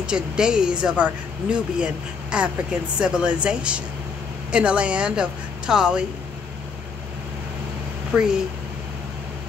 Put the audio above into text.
Ancient days of our Nubian African civilization in the land of Tawi, pre.